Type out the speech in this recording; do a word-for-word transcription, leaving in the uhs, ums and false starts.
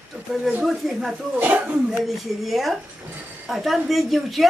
То привезуть їх на ту на весілля, а там де дівчата.